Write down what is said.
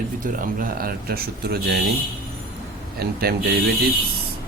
এর ভিতর আমরা আর একটা সূত্র জানি, N time derivatives.